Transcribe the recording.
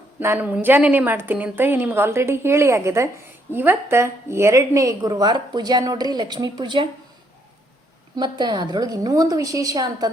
ನಾನು ಮುಂಜಾನೆನೇ ಮಾಡ್ತೀನಿ ಅಂತ ನಿಮ್ಗೆ ಆಲ್ರೆಡಿ ಹೇಳಿ ಆಗಿದೆ. ಇವತ್ತು ಎರಡನೇ ಗುರುವಾರ ಪೂಜಾ ನೋಡ್ರಿ, ಲಕ್ಷ್ಮೀ ಪೂಜಾ. ಮತ್ತು ಅದ್ರೊಳಗೆ ಇನ್ನೂ ಒಂದು ವಿಶೇಷ.